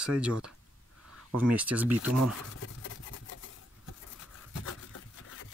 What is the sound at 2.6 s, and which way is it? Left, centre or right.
Rub, left.